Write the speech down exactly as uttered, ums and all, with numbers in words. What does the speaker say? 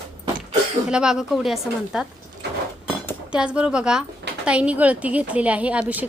ह्याला वाघकवडी असं म्हणतात. त्याचबरोबर बघा, ताईंनी गळती घेतलेली आहे अभिषेक.